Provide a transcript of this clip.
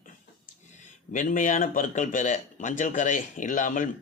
வெண்மையான பற்கள் பெற, மஞ்சள் கறை இல்லாமல்.